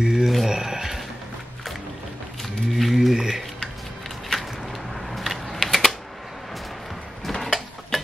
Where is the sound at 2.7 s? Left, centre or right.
Centre.